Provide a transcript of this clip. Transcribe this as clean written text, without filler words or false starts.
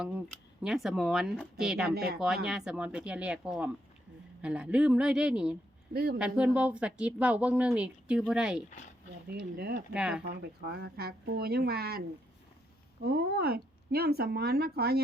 ย่าสมร เจ๊ดำไปขอย่าสมรไปเที่ยแรกพร้อม นั่นล่ะ ลืมเลยเด้นี่ ลืม คันเพิ่นบ่สะกิดเว้าเบิ่งหนึ่งนี่จื่อบ่ได้ อย่าลืมเด้อ จ้ะ เจ้าของไปขอคักๆ ปู่ยังว่าอั่น โอ้ย โยมสมรมาขอ